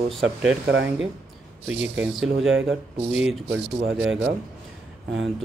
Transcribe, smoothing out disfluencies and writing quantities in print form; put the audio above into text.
Subtract कराएंगे तो ये कैंसिल हो जाएगा, 2a equal to आ जाएगा।